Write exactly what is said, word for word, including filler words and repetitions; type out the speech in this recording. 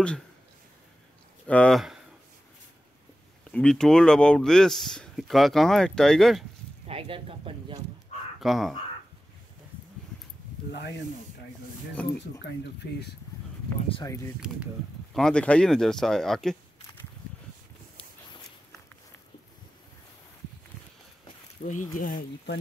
Uh, be told about this. कहाँ है tiger? Tiger का पंजा। कहाँ? Lion or tiger. There's also kind of face one-sided with a. कहाँ दिखाइए ना जरा सा आके। वही जो है।